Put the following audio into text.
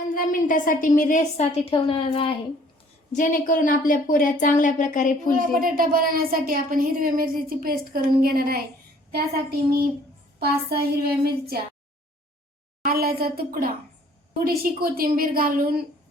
15 मिनिटासाठी मी रेस्टसाठी ठेवणार आहे, जेणेकरून आपल्या पुऱ्या चांगल्या प्रकारे फुलतील. बटाटा बनवण्यासाठी आपण हिरव्या मिरचीची पेस्ट करून घेणार आहे. त्यासाठी मी 5-6 हिरव्या मिरच्या, आल्याचा तुकडा, थोडीशी कोथिंबीर घालून.